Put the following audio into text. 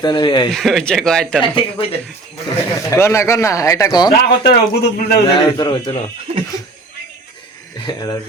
হচ্ছে কয়তা না। কর না, কর না, এটা কোন? যা করতে হবে, গুদুত বলতে হবে। তোর হইতো না।